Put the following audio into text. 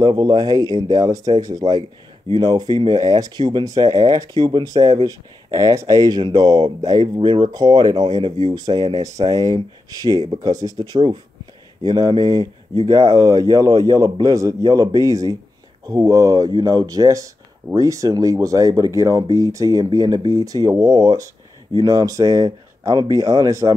Level of hate in Dallas, Texas. Like, you know, female, ask Cuban Savage, ask Asian Doll. They've been recorded on interviews saying that same shit because it's the truth. You know what I mean? You got Yella Blizzard, Yella Beezy, who you know, just recently was able to get on BET and be in the BET Awards. You know what I'm saying? I'm gonna be honest. I